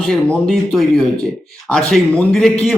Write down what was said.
মন্দির তৈরি হয়েছে। আর সেই মন্দিরে কি